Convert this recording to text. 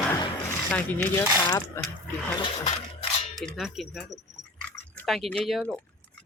ตาลกินเยอะๆครับอ่ะกินซะลูกอ่ะ กินซะกินซะลูก ตาลกินเยอะๆลูก